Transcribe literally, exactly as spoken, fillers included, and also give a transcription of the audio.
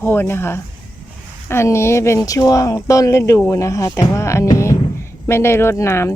โพดนะคะ อันนี้เป็นช่วงต้นฤดูนะคะ แต่ว่าอันนี้ไม่ได้รดน้ำ